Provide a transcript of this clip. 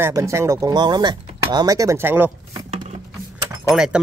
Nè, bình xăng đồ còn ngon lắm nè. Ở mấy cái bình xăng luôn. Con này tâm.